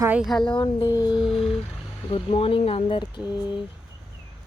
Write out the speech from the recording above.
Hi hello అండి, good morning అందరికీ.